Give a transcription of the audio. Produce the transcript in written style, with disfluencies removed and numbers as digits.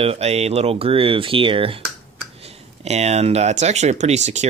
A little groove here, and it's actually a pretty secure.